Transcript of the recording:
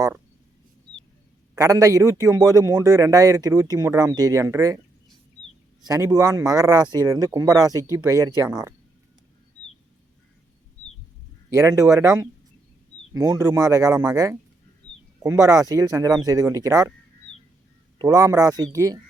கடந்த 29/3/2023 தேதி அன்று சனி பகவான் மகர ராசியிலிருந்து கும்பராசிக்கு பெயர்ச்சியானார். 2 வருடம் 3 மாத காலமாக கும்பராசியில் சஞ்சாரம் செய்து கொண்டிருக்கிறார். துலாம் ராசிக்கு